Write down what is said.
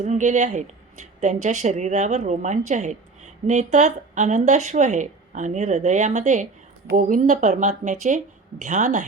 गेले आहेत. त्यांच्या शरीरावर रोमांच आहेत, नेत्रात आनंदाश्रू आहे आणि हृदयामध्ये गोविंद परमात्म्याचे ध्यान आहे.